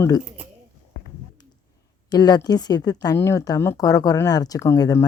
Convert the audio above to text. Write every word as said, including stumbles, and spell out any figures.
பூண்டு எல்லாத்தையும் சேர்த்து தண்ணி ஊற்றாமல் கொர கொரன்னு அரைச்சிக்கோங்க. இதை மாதிரி.